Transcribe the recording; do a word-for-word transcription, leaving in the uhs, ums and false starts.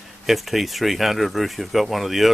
F T three hundred, or if you've got one of the